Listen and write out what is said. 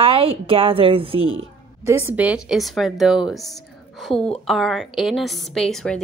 I gather thee. This bit is for those who are in a space where